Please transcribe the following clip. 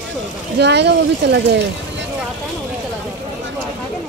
जो आएगा वो भी चला जाएगा। जो आता है ना वो भी चला जाता है। इसको हटा के।